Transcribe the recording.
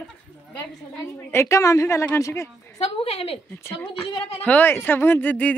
एक मामे पहला खान चुके सब हो गए हमें। सब दीदी मेरा पहला होय सब दीदी।